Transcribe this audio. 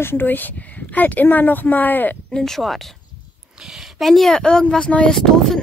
Zwischendurch halt immer noch mal einen Short. Wenn ihr irgendwas Neues doof findet,